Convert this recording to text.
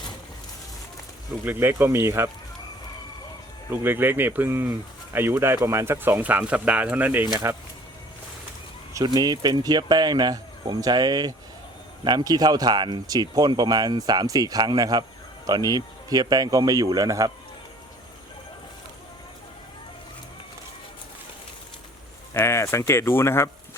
ลูกเล็กๆก็มีครับ ลูกเล็กๆเนี่ยเพิ่งอายุได้ประมาณสัก 2-3 สัปดาห์เท่านั้นเองนะครับ ชุดนี้เป็นเพี้ยแป้งนะ ผมใช้ น้ำขี้เถ้าถ่านฉีดพ่นประมาณ 3-4 ครั้งนะครับ ตอนนี้เพี้ยแป้งก็ไม่อยู่แล้วนะครับ สังเกตดูนะครับ